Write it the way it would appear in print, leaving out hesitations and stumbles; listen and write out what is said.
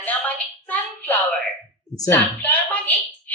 মানে সানফ্লাওয়ার। দেখছেন? সানফ্লাওয়ার মানে।